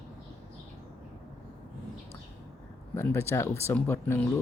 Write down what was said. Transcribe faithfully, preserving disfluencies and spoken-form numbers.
บรรพชาอุปสมบทหนึ่งรูป